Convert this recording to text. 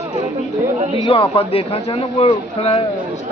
यो आपा देखा छन वो थोड़ा।